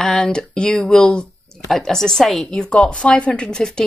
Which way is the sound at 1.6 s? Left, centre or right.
Centre.